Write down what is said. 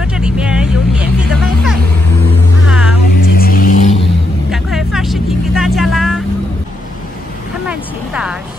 这里面有免费的 WiFi 啊，我们进去赶快发视频给大家啦。开曼群岛。